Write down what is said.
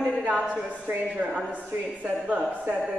Pointed it out to a stranger on the street, said, look, said